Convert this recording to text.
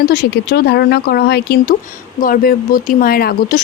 তো সেক্ষেত্রেও ধারণা করা হয় কিন্তু গর্ভবতী মায়ের আগত।